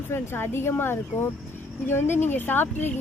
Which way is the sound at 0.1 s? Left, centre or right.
Left.